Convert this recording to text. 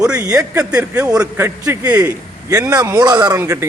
ஒரு இயக்கத்திற்கு, ஒரு கட்சிக்கு என்ன மூலாதாரம் கேட்டீங்க?